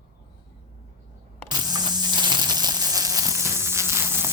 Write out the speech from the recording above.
(no speech)